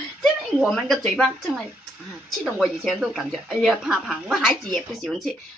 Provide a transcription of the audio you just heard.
因為我們個嘴巴真係啊，吃到我以前都感覺哎呀怕怕，我孩子也不喜歡吃。